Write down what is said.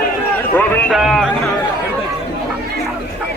Govinda.